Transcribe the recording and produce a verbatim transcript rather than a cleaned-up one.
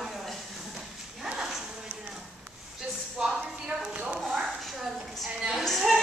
Yeah. So what do I do now? Just walk your feet up a little more. Sure, I like a And now.